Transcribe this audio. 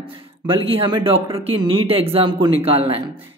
बल्कि हमें डॉक्टर की नीट एग्जाम को निकालना है।